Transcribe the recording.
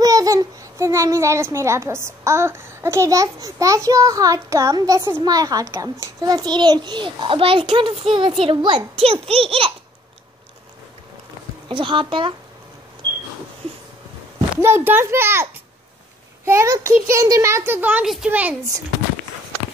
Then that means I just made it up. Oh, okay, that's your hot gum. This is my hot gum. So let's eat it. By the count of three, let's eat it. 1, 2, 3, eat it. Is it hot, Bella? No, don't spit it out. Whoever keeps it in their mouth the longest wins.